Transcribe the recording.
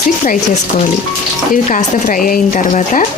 Fry చేసుకోవాలి. ఇవి కాస్త ఫ్రై అయిన తర్వాత.